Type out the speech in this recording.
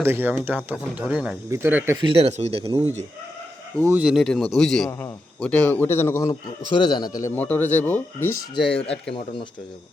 দেখি, আমি তো হাত তখন ধরেই নাই। ভিতরে একটা ফিল্টার আছে, ওই দেখেন, ওই যে নেটের মতো, ওই যে ওইটা যেন কখনো সরে যায় না, তাহলে মোটরে যাইবো বিষ, যে আটকে মোটর নষ্ট হয়ে যাবো।